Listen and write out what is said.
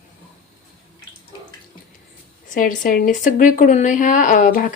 साईडने सगळीकडून ह्या भाकरी.